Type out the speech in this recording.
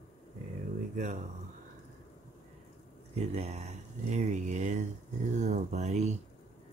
There we go. Look at that. There he is. There's little buddy.